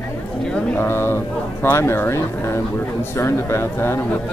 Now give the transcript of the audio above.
Primary, and we're concerned about that, and we're